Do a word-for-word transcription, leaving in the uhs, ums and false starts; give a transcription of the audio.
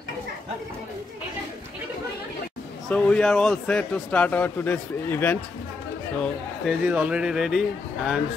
So we are all set to start our today's event. So stage is already ready and.